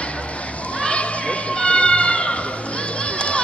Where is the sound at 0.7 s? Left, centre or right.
Left.